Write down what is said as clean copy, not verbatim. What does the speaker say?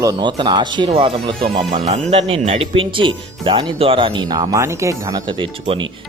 నూతన ఆశీర్వాదములతో మమ్మల్ని అందరినీ నడిపించి దాని ద్వారా నీ నామానికే ఘనత తెచ్చుకొని.